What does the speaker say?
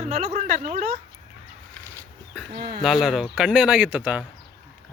నలుగురుండారు ನೋಡು. ನಾಲ್ವರು. ಕಣ್ಣೇನಾಗಿತ್ತ?